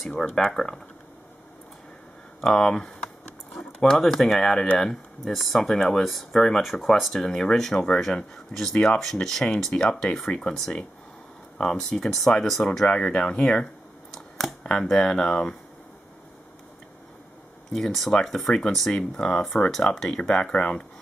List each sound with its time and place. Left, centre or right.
0.0 s speech: centre
2.4 s speech: centre
12.8 s speech: centre
14.1 s a sound: centre
14.7 s speech: centre
17.7 s speech: centre